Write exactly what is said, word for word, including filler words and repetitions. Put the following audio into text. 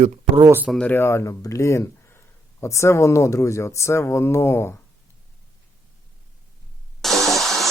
Просто нереально, блін. Оце воно, друзі, оце воно.